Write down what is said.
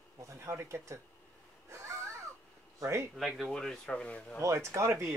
Well, then how'd it get to... Right? Like the water is traveling. Well, it's got to be.